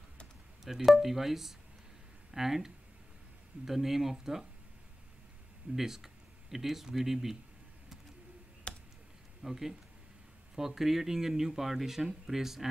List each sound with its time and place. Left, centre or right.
0.7 s speech: centre
5.8 s speech: centre
8.7 s clicking: left
9.4 s speech: centre